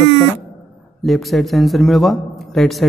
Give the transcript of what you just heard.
करा, लेफ्ट साईडचा आन्सर मिळवा, राईट साईड.